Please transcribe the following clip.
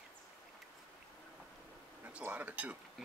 That's a lot of it too.